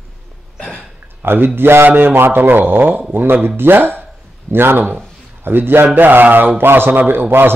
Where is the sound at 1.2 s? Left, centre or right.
Right.